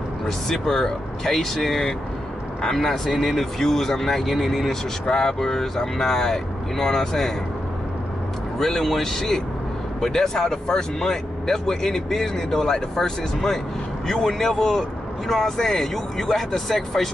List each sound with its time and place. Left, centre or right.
0.5 s speech: centre
8.5 s speech: centre